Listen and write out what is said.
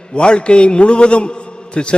வாழ்க்கையை முழுவதும்.